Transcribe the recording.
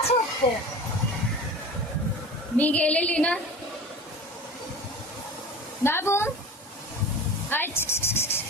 मी गेलेली ना बाबू.